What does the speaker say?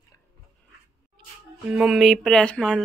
Mummy press मार।